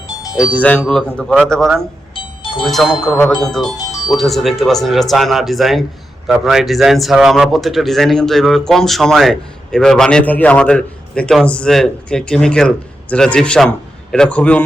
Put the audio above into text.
এই ডিজাইনগুলো কিন্তু করাতে পারেন। খুবই চমৎকারভাবে কিন্তু উঠেছে, দেখতে পাচ্ছেন এটা চায়না ডিজাইন। তো আপনারা এই ডিজাইন ছাড়াও আমরা প্রত্যেকটা ডিজাইনে কিন্তু এইভাবে কম সময়ে এভাবে বানিয়ে থাকি। আমাদের দেখতে পাচ্ছেন যে কেমিক্যাল যেটা জিপসাম, এটা খুবই।